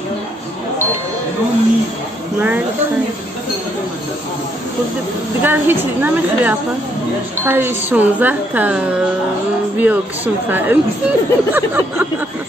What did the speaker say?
Майли, хайр. Дигар ҳеҷ намехӯри, апа? Хай, 16 та биё кишум, хай.